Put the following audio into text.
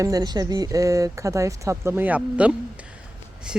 İşte bir kadayıf tatlımı yaptım.